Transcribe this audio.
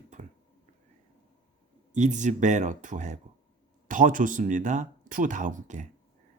It is better to have. 더 좋습니다. To 다음 게.